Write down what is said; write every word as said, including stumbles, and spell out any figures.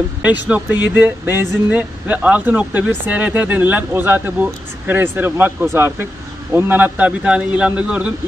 beş nokta yedi benzinli ve altı nokta bir S R T denilen, o zaten bu Chrysler'ın Vakko'su artık. Ondan hatta bir tane ilanda gördüm.